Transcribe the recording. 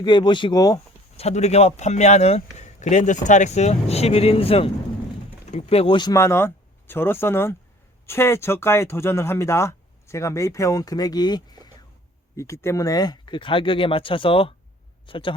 비교해 보시고 차두리가 판매하는 그랜저 스타렉스 11인승 650만원, 저로서는 최저가에 도전을 합니다. 제가 매입해온 금액이 있기 때문에 그 가격에 맞춰서 설정.